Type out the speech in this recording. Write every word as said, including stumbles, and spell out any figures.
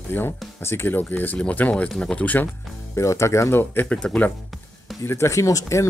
digamos. Así que lo que le mostremos es una construcción, pero está quedando espectacular. Y le trajimos en